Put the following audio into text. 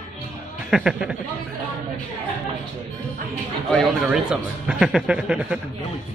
Oh, you want me to read something?